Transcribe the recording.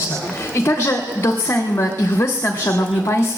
I także doceńmy ich występ, szanowni państwo.